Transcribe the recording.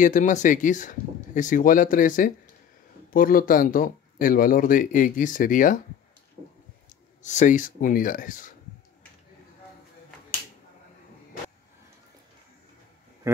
7 más x es igual a 13, por lo tanto, el valor de x sería 6 unidades. En